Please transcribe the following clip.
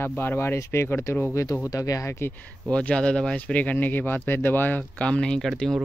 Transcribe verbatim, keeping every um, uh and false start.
आप बार बार स्प्रे करते रहोगे तो होता क्या है कि बहुत ज़्यादा दवा स्प्रे करने के बाद फिर दवा काम नहीं करती और।